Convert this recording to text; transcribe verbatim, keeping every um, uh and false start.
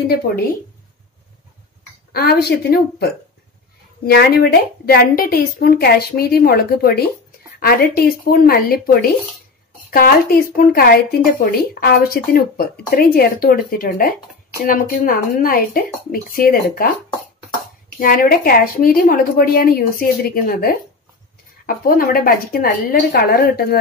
പൊടി, ആവശ്യത്തിന് ഉപ്പ്. ഞാനിവിടെ രണ്ട് ടീസ്പൂൺ കാശ്മീരി മുളക് പൊടി, അര ടീസ്പൂൺ മല്ലിപ്പൊടി, കാൽ ടീസ്പൂൺ കായത്തിന്റെ പൊടി, ആവശ്യത്തിന് ഉപ്പ് ഇത്രയും ചേർത്ത് കൊടുത്തിട്ടുണ്ട്. ഇനി നമുക്കിത് നന്നായിട്ട് മിക്സ് ചെയ്തെടുക്കാം. ഞാനിവിടെ കാശ്മീരി മുളക് പൊടിയാണ് യൂസ് ചെയ്തിരിക്കുന്നത്. അപ്പോൾ നമ്മുടെ ബജിക്ക് നല്ലൊരു കളർ കിട്ടുന്നത്.